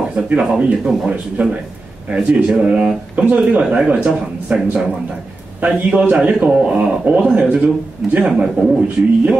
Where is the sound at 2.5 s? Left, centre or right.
Centre.